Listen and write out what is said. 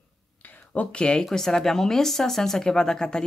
Ok, questa l'abbiamo messa senza che vada a